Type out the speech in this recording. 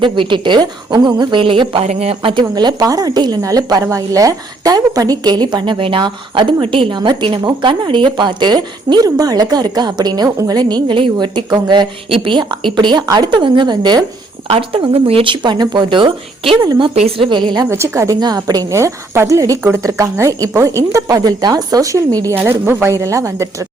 விட்டுட்டு உங்க உங்க வேலையை பாருங்க. மற்றவங்களை பாராட்டி இல்லைனாலும் பரவாயில்ல, தயவு பண்ணி கேலி பண்ண வேணாம். அது மட்டும் இல்லாம தினமும் கண்ணாடியை பார்த்து நீ ரொம்ப அழகா இருக்க அப்படின்னு உங்களை நீங்களே உயர்த்திக்கோங்க. இப்படியே அடுத்தவங்க முயற்சி பண்ணும் போது கேவலமா பேசுற வேலையெல்லாம் வச்சுக்காதீங்க அப்படின்னு பதிலடி கொடுத்துருக்காங்க. இப்போ இந்த பதில் தான் சோசியல் மீடியால ரொம்ப வைரலா வந்துட்டு இருக்கு.